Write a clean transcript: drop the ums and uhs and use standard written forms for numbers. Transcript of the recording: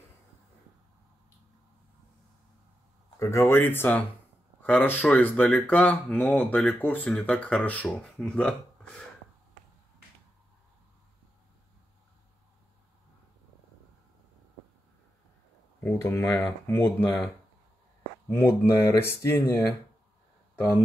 Как говорится, хорошо издалека, но далеко все не так хорошо, да? Вот он, моя модное растение. Это